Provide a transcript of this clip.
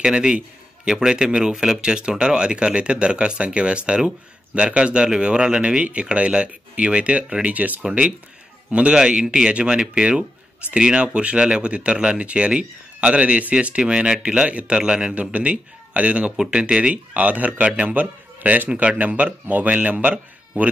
అనేది ఎప్పుడైతే మీరు ఫిలప్ చేస్తుంటారో అధికారులు అయితే దరఖాస్తు సంఖ్య వేస్తారు. దరఖాస్తుదారుల వివరాలు అనేవి ఇక్కడ ఇలా ఇవైతే రెడీ చేసుకోండి. ముందుగా ఇంటి యజమాని పేరు, స్త్రీనా పురుషులా లేకపోతే ఇతరుల అన్ని చేయాలి. ఆ తర్వాత ఎస్సీ ఎస్టీ మైనార్టీలా ఇతరుల అనేది ఉంటుంది. అదేవిధంగా పుట్టిన తేదీ, Aadhaar card number, ration card number, mobile number,